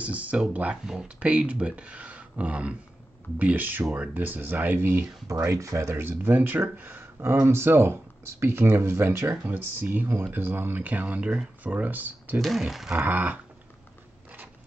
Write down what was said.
Is so Black Bolt's page, but be assured this is Ivy Brightfeather's adventure. So speaking of adventure, let's see what is on the calendar for us today. Aha!